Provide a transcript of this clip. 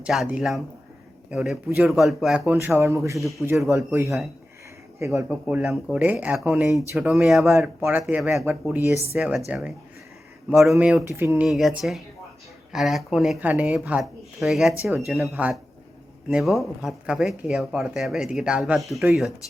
চা দিলাম। এবারে পুজোর গল্প, এখন সবার মুখে শুধু পুজোর গল্পই হয়, সে গল্প করলাম করে এখন এই ছোটো মেয়ে আবার পড়াতে যাবে, একবার পড়িয়ে এসছে, আবার যাবে। বড় মেয়েও টিফিন নিয়ে গেছে। আর এখন এখানে ভাত হয়ে গেছে, ওর জন্য ভাত নেব, ভাত খাবে, খেয়ে আবার পড়াতে যাবে। এদিকে ডাল ভাত দুটোই হচ্ছে।